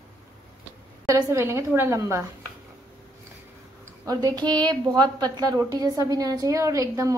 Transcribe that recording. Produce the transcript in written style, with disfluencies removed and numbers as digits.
इस तरह से बेलेंगे, थोड़ा लंबा। और देखिए ये बहुत पतला रोटी जैसा भी नहीं होना चाहिए और एकदम।